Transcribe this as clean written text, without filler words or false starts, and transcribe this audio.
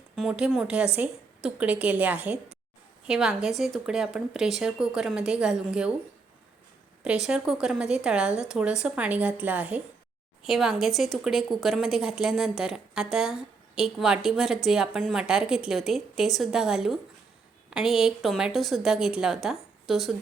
मोठे मोठे असे तुकडे केले आहेत. हे वांग्याचे तुकडे आपण प्रेशर कुकरमध्ये घालून घेऊ. प्रेशर कुकरमध्ये तळाला थोडंसं पाणी घातलं आहे. हे वांग्याचे तुकडे कुकरमध्ये घातल्यानंतर आता एक वाटीभर जे आपण मटार घेतले होते ते सुद्धा घालू आणि एक टोमॅटोसुद्धा घेतला होता तो सुद्धा.